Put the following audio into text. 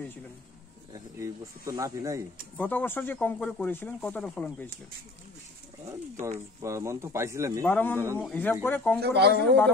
পেয়েছিলেন? এই বছর তো নাপি নাই। গত বছর যে কম করে করেছিলেন কতটা ফলন পেয়েছিলেন? 10-12 মন তো পাইছিলাম। 12 মন হিসাব করে কম করে করেছিলেন, 12।